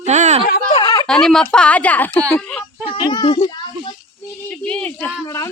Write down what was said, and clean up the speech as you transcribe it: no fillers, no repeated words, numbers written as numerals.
ಹಾ, ನಿಮ್ಮಪ್ಪ ಆಜ.